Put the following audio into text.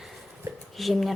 Ziemniaczki.